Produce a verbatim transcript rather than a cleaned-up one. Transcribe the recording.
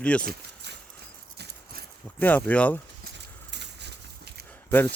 Biliyorsun. Bak ne yapıyor abi? Beni.